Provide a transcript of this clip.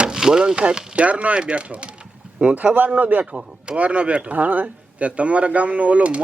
બોલો ને સાહેબ. ક્યારનો અહીં બેઠો? હું સવારનો બેઠો છું. સવારનો બેઠો? હા. તે તમારા ગામનો ઓલો.